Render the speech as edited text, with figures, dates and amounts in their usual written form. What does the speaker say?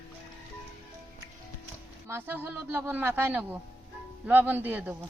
মাছে হলুদ লবণ মাখায় নেব, লবণ দিয়ে দেবো।